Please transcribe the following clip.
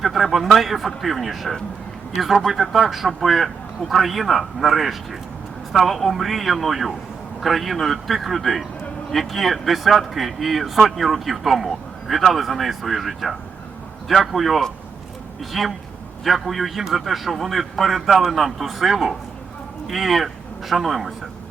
Треба найефективніше і зробити так, щоб Україна нарешті стала омріяною країною тих людей, які десятки і сотні років тому віддали за неї своє життя. Дякую їм за те, що вони передали нам ту силу, і шануємося.